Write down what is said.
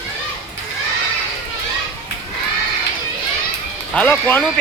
હાલો, કોનું?